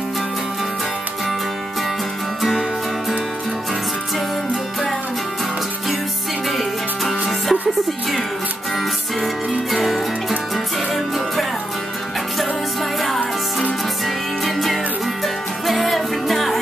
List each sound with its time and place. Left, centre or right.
6.5 s music: centre
8.7 s music: centre
14.0 s music: centre